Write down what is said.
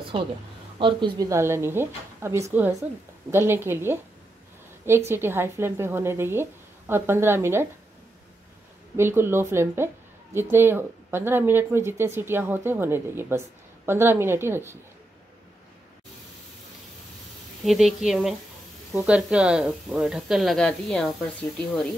हो गया और कुछ भी डालना नहीं है। अब इसको है सो गलने के लिए एक सीटी हाई फ्लेम पे होने दीजिए और 15 मिनट बिल्कुल लो फ्लेम पे, जितने 15 मिनट में जितने सीटियाँ होते होने दीजिए, बस 15 मिनट ही रखिए। ये देखिए मैं कुकर का ढक्कन लगा दी, यहाँ पर सीटी हो रही।